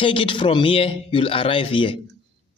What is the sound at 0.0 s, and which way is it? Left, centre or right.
A man's voice, left.